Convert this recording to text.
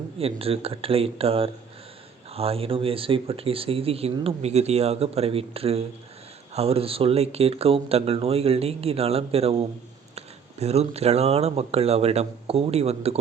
என்று கட்டளையிட்டார். ஆயினும் இயேசுவைப் பற்றிய செய்தி இன்னும் மிகுதியாகப் பரவிற்று. அவரது சொல்லைக் கேட்கவும் தங்கள் நோய்கள் நீங்கி நலம் பெறவும் பெருந்திரளான மக்கள் அவரிடம் கூடி வந்து.